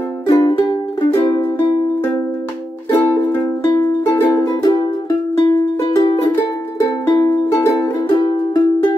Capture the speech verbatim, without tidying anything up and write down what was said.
(no speech)